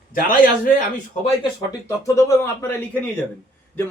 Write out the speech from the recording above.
যারাই আসবে আমি সবাইকে সঠিক তথ্য দেবো এবং আপনারা লিখে নিয়ে যাবেন যে।